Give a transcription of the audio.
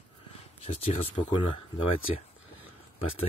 Сейчас тихо, спокойно. Давайте постоим.